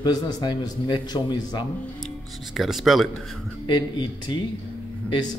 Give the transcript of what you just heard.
Business name is Netshomi Zam. Just got to spell it. Netshomi.